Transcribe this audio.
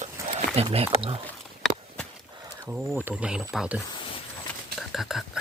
แต้มแรกของเรา โอ้ตัวใหญ่นกเป่าตัวนี้ คักคักคัก